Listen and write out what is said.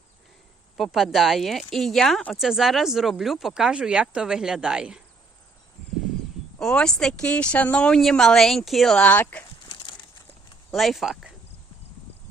Попадає. І я оце зараз зроблю, покажу, як то виглядає. Ось такий, шановні, маленький лак. Лайфхак.